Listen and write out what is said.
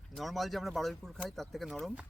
Normal যে আমরা বারুইপুর খাই তার থেকে নরম।